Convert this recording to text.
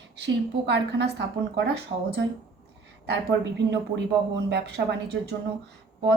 শিল্প কারখানা স্থাপন করা সহজ হয়। তারপর বিভিন্ন পরিবহন, ব্যবসা বাণিজ্যের জন্য পথ।